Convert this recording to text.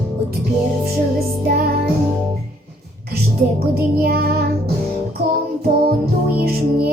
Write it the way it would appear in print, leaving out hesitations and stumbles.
Od pierwszych zdań każdego dnia komponujesz mnie.